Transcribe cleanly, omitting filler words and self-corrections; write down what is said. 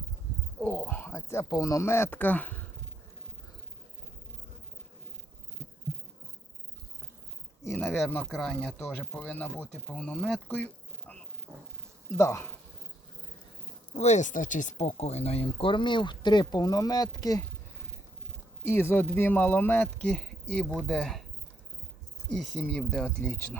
О, а ця повнометка. І, мабуть, крайня теж повинна бути повнометкою. Да. Вистачить спокійно їм кормів. Три повнометки і зо дві малометки, і буде, і сім'ї буде отлично.